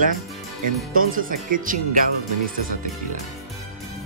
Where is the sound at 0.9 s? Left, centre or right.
Right.